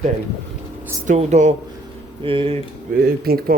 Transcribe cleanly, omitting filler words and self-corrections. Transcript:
Ten stół do ping.